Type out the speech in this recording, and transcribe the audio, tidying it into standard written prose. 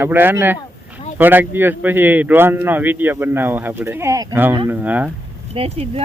આપણે હે ને થોડાક દિવસ પછી ડ્રોન નો વિડીયો બનાવો આપણે ઘઉંનું. હા. દેશી.